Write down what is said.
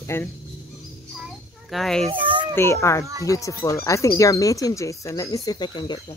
And guys, they are beautiful. I think they're mating, Jason. Let me see if I can get them.